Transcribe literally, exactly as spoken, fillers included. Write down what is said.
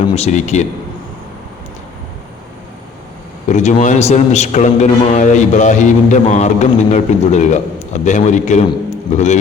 മുശ്രിക്കീൻ. ഋജുമാനസനും നിഷ്കളങ്കനുമായ ഇബ്രാഹീമിന്റെ മാർഗം നിങ്ങൾ പിന്തുടരുക. അദ്ദേഹം ഒരിക്കലും ബഹുദൈവ.